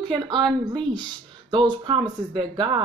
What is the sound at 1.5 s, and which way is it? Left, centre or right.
Speech, right.